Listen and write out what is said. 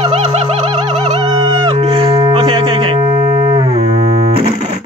Okay.